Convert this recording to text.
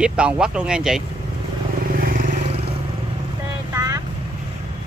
Ship toàn quốc luôn nha anh chị. T8.